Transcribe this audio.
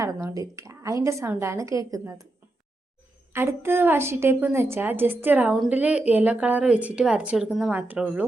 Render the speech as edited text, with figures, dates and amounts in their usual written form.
നടന്നുകൊണ്ടിരിക്കുക, അതിന്റെ സൗണ്ടാണ് കേൾക്കുന്നത്. അടുത്തത് വാഷി ടേപ്പ് എന്ന് വെച്ചാൽ ജസ്റ്റ് റൗണ്ടിൽ യെല്ലോ കളർ വെച്ചിട്ട് വരച്ചെടുക്കുന്ന മാത്രമേ ഉള്ളൂ.